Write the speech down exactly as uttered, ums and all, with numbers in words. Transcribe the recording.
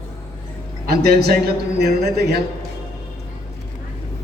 आणि त्यांनी सांगितलं, तुम्ही निर्णय तर घ्या.